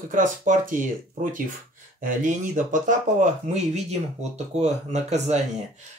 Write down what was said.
Как раз в партии против Леонида Потапова мы видим вот такое наказание.